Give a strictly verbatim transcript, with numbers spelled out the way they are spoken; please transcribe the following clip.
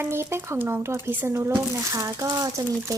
อันนี้เป็นของน้องจังหวัดพิษณุโลกนะคะ ก็จะมีเป็น